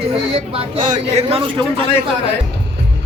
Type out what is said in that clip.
एक बाकी. एक माणूस ठेवून चला, एक.